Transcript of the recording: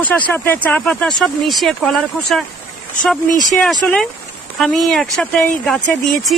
খোসার সাথে চা পাতা সব মিশিয়ে, কলার খোসা সব মিশিয়ে আসলে আমি একসাথে এই গাছে দিয়েছি।